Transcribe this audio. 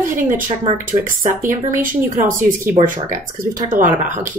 Hitting the check mark to accept the information, you can also use keyboard shortcuts because we've talked a lot about how